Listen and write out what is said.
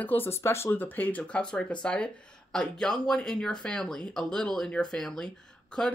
Especially the Page of Cups right beside it. A young one in your family, a little in your family, could